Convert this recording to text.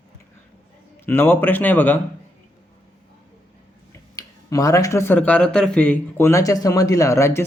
नवा प्रश्न आहे बघा, महाराष्ट्र सरकारतर्फे कोणाच्या समाधीला राज्य